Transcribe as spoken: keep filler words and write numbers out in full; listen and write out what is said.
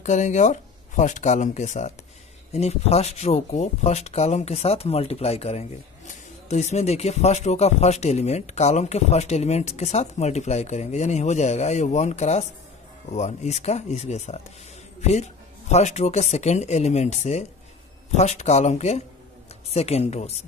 करेंगे और first column के साथ, यानी फर्स्ट रो को फर्स्ट कॉलम के साथ मल्टीप्लाई करेंगे। तो इसमें देखिए फर्स्ट रो का first element column के फर्स्ट एलिमेंट के साथ मल्टीप्लाई करेंगे, यानी हो जाएगा ये one cross one इसका इसके साथ। फिर फर्स्ट रो के सेकेंड एलिमेंट से फर्स्ट कॉलम के सेकेंड रो।